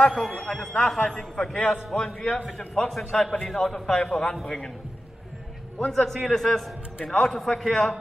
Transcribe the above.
Stärkung eines nachhaltigen Verkehrs wollen wir mit dem Volksentscheid Berlin autofrei voranbringen. Unser Ziel ist es, den Autoverkehr